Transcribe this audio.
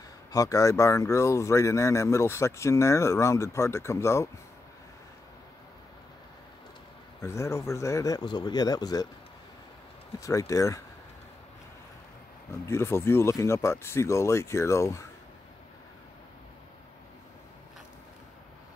Hawkeye Bar and Grill is right in there in that middle section there, the rounded part that comes out. Is that over there? That was over. Yeah, that was it. It's right there. A beautiful view looking up at Otsego Lake here, though.